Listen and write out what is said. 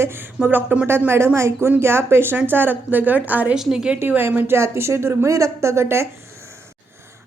मग डॉक्टर म्हणतात, मॅडम ऐकून घ्या, पेशंटचा रक्तगट RH negative आहे, म्हणजे अतिशय दुर्मिळ रक्तगट आहे.